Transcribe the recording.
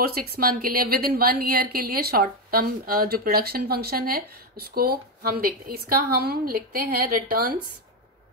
6 month के लिए, with in 1 year के लिए शॉर्ट टर्म जो प्रोडक्शन फंक्शन है उसको हम देखते हैं। इसका हम लिखते हैं रिटर्न्स।